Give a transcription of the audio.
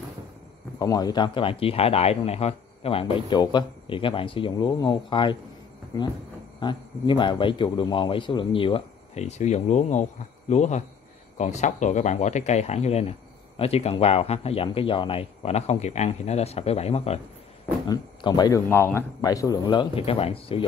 Bỏ mồi vô trong, các bạn chỉ thả đại trong này thôi. Các bạn bẫy chuột á, thì các bạn sử dụng lúa ngô khoai đó. Nếu mà bẫy chuột đường mòn bẫy số lượng nhiều á thì sử dụng lúa ngô lúa thôi. Còn sóc rồi các bạn bỏ trái cây thẳng vô đây nè, nó chỉ cần vào ha, nó dặm cái giò này và nó không kịp ăn thì nó đã sập cái bẫy mất rồi. Còn bẫy đường mòn á, bẫy số lượng lớn thì các bạn sử dụng.